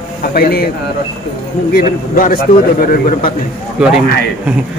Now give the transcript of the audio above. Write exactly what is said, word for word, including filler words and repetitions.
Apa ini mungkin doa restu untuk dua ribu dua puluh empat nih? dua ribu.